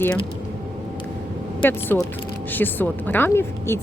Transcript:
500-600 грамів і.